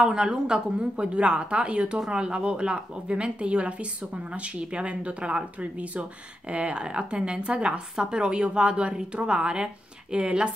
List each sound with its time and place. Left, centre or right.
0.0 s speech: right